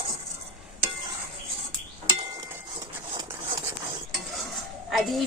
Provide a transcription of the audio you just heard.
আর এই